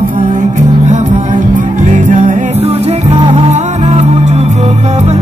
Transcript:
हवाएं ले जाए तुझे कहाँ ना मुझको खबर।